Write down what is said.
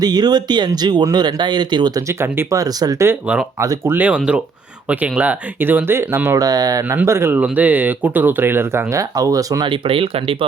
25/1/2025 கண்டிப்பாக ரிசல்ட்டு வரும், அதுக்குள்ளே வந்துடும். ஓகேங்களா? இது வந்து நம்மளோட நண்பர்கள் வந்து கூட்டுறவுத்துறையில் இருக்காங்க, அவங்க சொன்ன அடிப்படையில் கண்டிப்பாக.